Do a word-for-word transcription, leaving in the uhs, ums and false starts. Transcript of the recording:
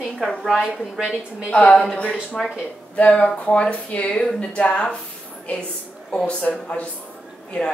Think are ripe and ready to make it in the Um, British market? There are quite a few. Nadav is awesome. I just, you know.